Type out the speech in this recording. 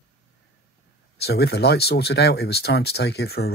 So with the light sorted out, it was time to take it for a